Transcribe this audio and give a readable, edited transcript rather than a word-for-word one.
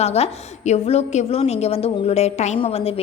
எவ்வளோக்கு எவ்வளோ நீங்கள் வந்து உங்களுடைய டைமை வந்து.